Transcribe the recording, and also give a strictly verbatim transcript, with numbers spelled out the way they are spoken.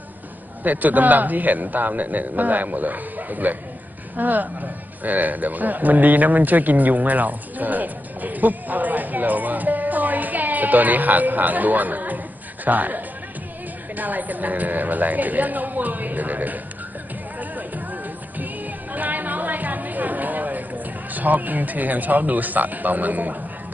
เนี่ยจุดดำๆที่เห็นตามเนี่ยเนี่ยมันแรงหมดเลยเล็ก เออ ๆเนี่ยเดี๋ยวมันก็ มันดีนะมันช่วยกินยุงให้เรา ใช่ปุ๊บเร็วมากแต่ตัวนี้หางหางด้วนอ่ะ ใช่ เป็นอะไรกัน เนี่ยเนี่ยมันแรงจริงเดี๋ยวเดี๋ยวเดี๋ยว อะไรเมาส์อะไรกันไหมคะ ชอบบางทีฉันชอบดูสัตว์ตอนมัน